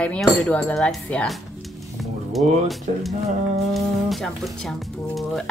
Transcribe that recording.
Airnya udah 2 gelas ya. More water now. Campur-campur.